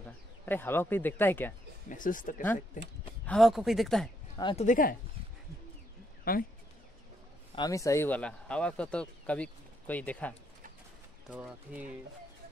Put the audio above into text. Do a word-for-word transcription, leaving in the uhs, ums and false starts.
अरे हवा कोई देखता है क्या? महसूस तो कर हाँ? सकते हैं। हवा को कोई देखता है? हाँ तो देखा है हमें हमें सही बोला, हवा को तो कभी कोई देखा। तो अभी।